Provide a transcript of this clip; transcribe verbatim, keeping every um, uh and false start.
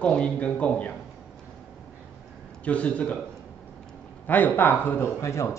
共阴跟共阳，就是这个，它有大颗的，我看一下我。